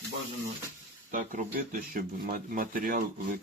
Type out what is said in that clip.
Бажано так робити, щоб матеріал.